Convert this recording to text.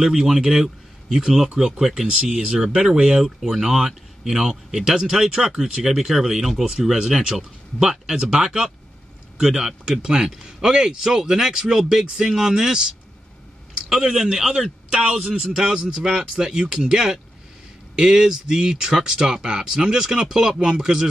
You want to get out, you can look real quick and see, is there a better way out or not? You know, it doesn't tell you truck routes. You got to be careful that you don't go through residential. But as a backup, good plan. Okay, so the next real big thing on this, other than the other thousands and thousands of apps that you can get, is the truck stop apps. And I'm just going to pull up one because there's